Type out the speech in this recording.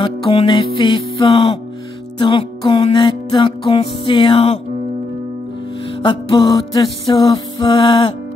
Qu'on est vivant, tant qu'on est inconscient, à bout de souffle.